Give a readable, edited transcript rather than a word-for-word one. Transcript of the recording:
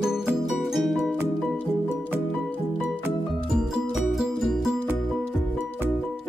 (no speech)